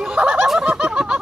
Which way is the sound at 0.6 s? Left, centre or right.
Centre.